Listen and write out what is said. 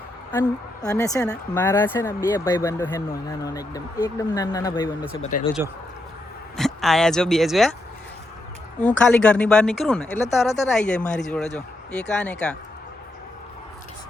અને છે ને મારા છે ને બે ભાઈબંધો છે, નાના નાના, એકદમ એકદમ નાના નાના ભાઈબંધો છે. બતાવી જો, આયા જો બે જોયા. હું ખાલી ઘરની બહાર નીકળું ને એટલે તરત જ આવી જાય મારી જોડે. જો, એક આ ને એક આ.